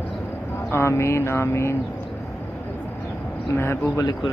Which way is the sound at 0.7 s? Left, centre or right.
Left.